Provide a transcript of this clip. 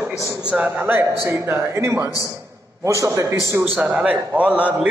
Tissues are alive. So in the animals, most of the tissues are alive. All are